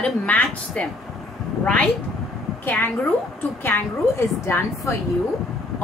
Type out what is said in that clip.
Match them, right? Kangaroo to kangaroo is done for you.